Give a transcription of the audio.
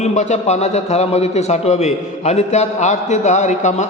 लिंबाच्या पानाच्या थरामध्ये ते साठवावे आणि त्यात 8 ते 10 रिकामा.